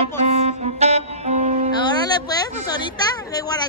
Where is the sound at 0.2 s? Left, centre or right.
Centre.